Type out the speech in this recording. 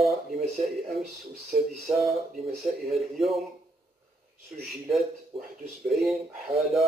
لمساء أمس والسادسة لمساء هذا اليوم سجلت 71 حالة.